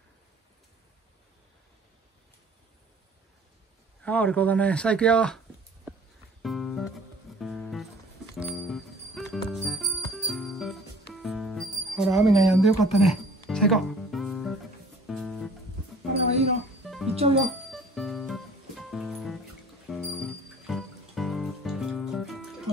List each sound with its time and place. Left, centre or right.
4.0 s speech: centre
6.4 s music: centre
16.8 s music: centre
17.1 s speech: centre
17.9 s music: centre